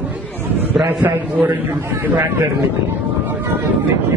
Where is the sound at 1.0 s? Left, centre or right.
Right.